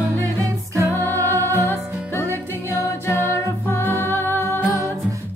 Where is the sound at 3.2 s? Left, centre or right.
Left.